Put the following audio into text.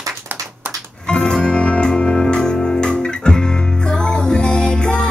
これ。